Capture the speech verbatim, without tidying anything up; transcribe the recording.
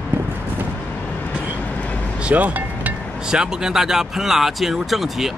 行，先不跟大家喷了，进入正题。